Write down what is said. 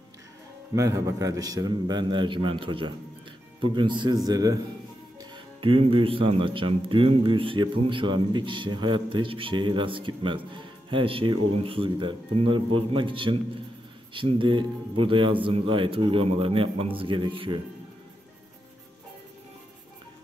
Merhaba kardeşlerim, ben Ercüment Hoca. Bugün sizlere düğün büyüsünü anlatacağım. Düğün büyüsü yapılmış olan bir kişi hayatta hiçbir şeye rast gitmez. Her şey olumsuz gider. Bunları bozmak için şimdi burada yazdığımız ayet uygulamalarını yapmanız gerekiyor.